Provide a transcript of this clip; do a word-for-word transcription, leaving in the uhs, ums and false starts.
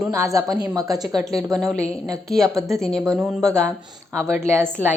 आज आपण हे मकाचे कटलेट बनवले. नक्की या पद्धतीने बनवून बघा. आवडल्यास लाईक.